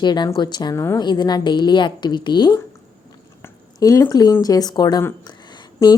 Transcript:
చేయడానికి వచ్చాను. ఇది నా డైలీ యాక్టివిటీ. ఇల్లు క్లీన్ చేసుకోవడం.